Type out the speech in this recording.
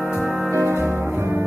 (no speech)